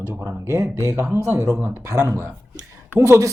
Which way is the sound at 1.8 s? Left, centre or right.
Right.